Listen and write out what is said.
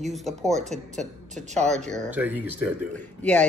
Use the port to charge your. So you can still do it. Yeah.